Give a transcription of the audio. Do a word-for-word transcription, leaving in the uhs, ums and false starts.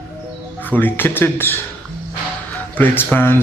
Fully kitted, plates, pans.